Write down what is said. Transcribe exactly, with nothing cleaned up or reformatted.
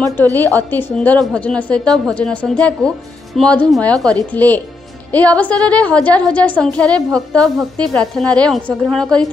ଟୋଲି ଅତି ସୁନ୍ଦର ଭଜନ ସହିତ ଭଜନ ସନ୍ଧ୍ୟାକୁ ମଧୁମୟ କରିଥିଲେ। ଏହି ଅବସରରେ ହଜାର ହଜାର ସଂଖ୍ୟାରେ ଭକ୍ତ ଭକ୍ତି ପ୍ରାର୍ଥନାରେ ଅଂଶଗ୍ରହଣ କରିଥିଲେ।